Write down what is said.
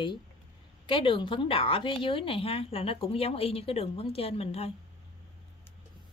Cái đường phấn đỏ phía dưới này ha, là nó cũng giống y như cái đường phấn trên mình thôi.